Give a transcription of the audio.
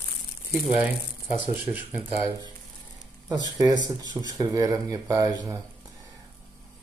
Fique bem, faça os seus comentários. Não se esqueça de subscrever a minha página.